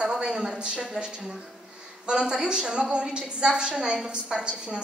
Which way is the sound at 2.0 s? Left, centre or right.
Right.